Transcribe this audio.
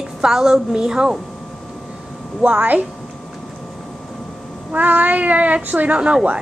It followed me home. Why? Well, I actually don't know why.